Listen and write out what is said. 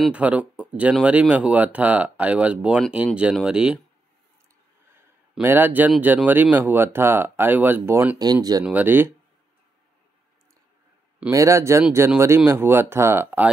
जनवरी में हुआ था। I was born in January. मेरा जन्म जनवरी में हुआ था। I was born in January. मेरा जन्म जनवरी में हुआ था।